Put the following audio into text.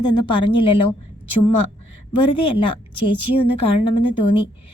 പറഞ്ഞില്ലല്ലോ. ചുമ്മാ, വെറുതെയല്ല, ചേച്ചിയെ ഒന്ന് കാണണമെന്ന് തോന്നി.